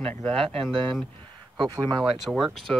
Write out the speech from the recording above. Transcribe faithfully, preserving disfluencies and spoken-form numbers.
Connect that, and then hopefully my lights will work. So.